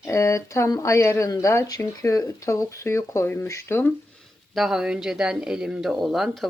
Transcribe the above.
Tam ayarında, çünkü tavuk suyu koymuştum. Daha önceden elimde olan tavuk.